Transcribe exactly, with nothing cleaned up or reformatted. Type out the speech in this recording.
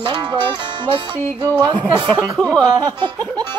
Remember, mas tiguang ka sa kuha.